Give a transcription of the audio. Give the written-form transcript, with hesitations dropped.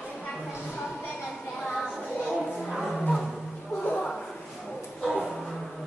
Wenn da kein Song wäre, dann wäre das schon längst.